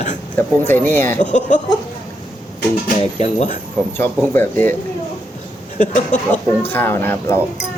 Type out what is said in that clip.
จะปรุงใส่นี่ไง ปรุงแปลกจังวะ ผมชอบปรุงแบบนี้ เราปรุงข้าวนะครับ เรา